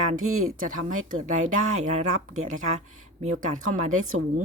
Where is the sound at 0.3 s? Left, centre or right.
Right.